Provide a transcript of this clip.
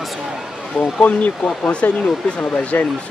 Bon, comme ni conseil nini opesa na bajeune mosusu?